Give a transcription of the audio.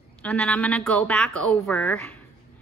And then I'm gonna go back over.